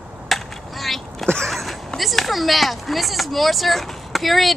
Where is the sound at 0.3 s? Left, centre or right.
Centre.